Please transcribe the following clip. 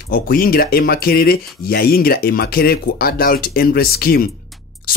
Okuyingira e Makerere, yayingira e Makerere ku Adult Entry Scheme.